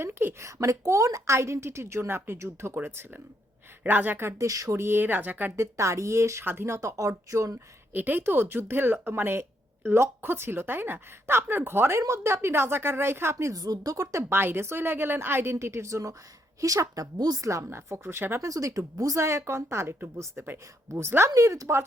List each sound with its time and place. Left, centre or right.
0.0 s speech: right
0.4 s speech: right
4.4 s speech: right
5.5 s a woman's voice: right
6.4 s speech: right
6.7 s a woman's voice: right
7.9 s speech: right
13.5 s a woman's voice: right
18.4 s speech: right
21.2 s a woman's voice: right